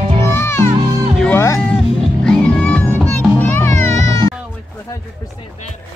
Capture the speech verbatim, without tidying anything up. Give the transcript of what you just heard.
You what? With one hundred percent battery.